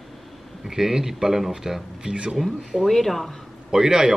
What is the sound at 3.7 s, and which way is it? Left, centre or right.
Speech, centre.